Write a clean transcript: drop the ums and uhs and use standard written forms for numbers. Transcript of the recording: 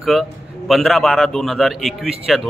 15/12/2021च्या.